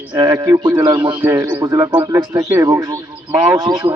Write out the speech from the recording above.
একই উপজেলার মধ্যে উপজেলা কমপ্লেক্স থাকে এবং মা ও শিশু।